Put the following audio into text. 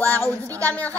Wa a'udzu bika min.